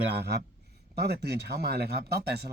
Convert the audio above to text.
เวลาครับ ตั้งแต่ตื่นเช้ามาเลยครับ ตั้งแต่ส